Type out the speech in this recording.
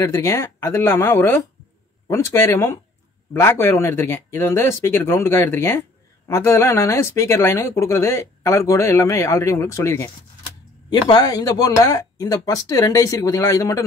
எடுத்திருக்கேன். அது இல்லாமல் ஒரு 1 square mm black wire ஒன்று எடுத்திருக்கேன். இது வந்து ஸ்பீக்கர் கிரவுண்டுக்காக எடுத்திருக்கேன். மற்றதெல்லாம் நான் ஸ்பீக்கர் லைனு கொடுக்குறது, கலர் கோடு எல்லாமே ஆல்ரெடி உங்களுக்கு சொல்லியிருக்கேன். இப்போ இந்த போர்டில் இந்த ஃபஸ்ட்டு ரெண்டு ஐசி இருக்குது பார்த்தீங்களா, இது மட்டும்.